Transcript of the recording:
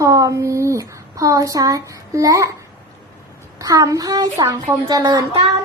พอมี พอใช้ และ ทำให้สังคมเจริญก้าว